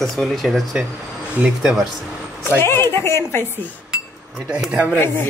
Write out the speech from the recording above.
Successfully, সেটা হচ্ছে লিখতে পারছে। এই দেখো এন পাইছি। এটা আমরা।